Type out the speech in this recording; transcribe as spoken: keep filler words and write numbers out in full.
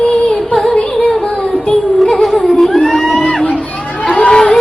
പവിഴവാർ തിങ്കളറിയാതെ.